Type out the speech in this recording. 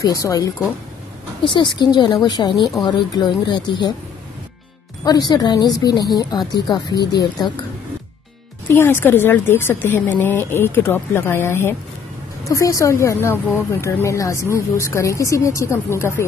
Face oil को। इससे skin जो है ना वो शाइनी और ग्लोइंग रहती है और इससे ड्राइनेस भी नहीं आती काफ़ी देर तक। तो यहाँ इसका रिज़ल्ट देख सकते हैं, मैंने एक ड्रॉप लगाया है। तो फेस ऑयल जो है ना वो विंटर में लाजमी यूज़ करें, किसी भी अच्छी कंपनी का।